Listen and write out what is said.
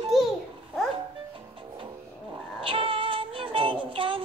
Can you make a